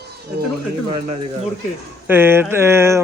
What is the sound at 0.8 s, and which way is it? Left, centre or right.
Speech, centre.